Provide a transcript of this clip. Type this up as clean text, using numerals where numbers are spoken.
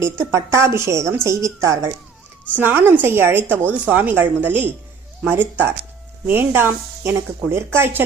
பட்டாபிஷேகம் செய்வித்தார்கள். ஸ்நானம் செய்ய அழைத்தபோது சுவாமிகள் முதலில் மறுத்தார். வேண்டாம், எனக்கு குளிர்காய்ச்சல்.